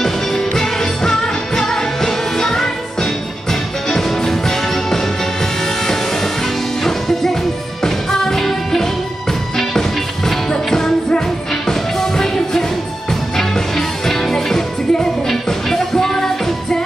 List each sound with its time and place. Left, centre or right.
0.0 s music: centre